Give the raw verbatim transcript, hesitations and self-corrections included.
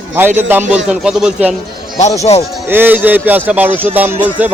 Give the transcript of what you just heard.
ভাই, এটার দাম বলছেন কত বলছেন? বারোশো। এই যে এই পেঁয়াজটা বারোশো দাম বলছে।